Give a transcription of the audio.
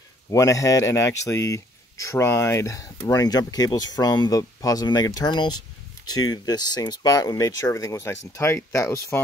Went ahead and actually tried running jumper cables from the positive and negative terminals to this same spot. We made sure everything was nice and tight. That was fine.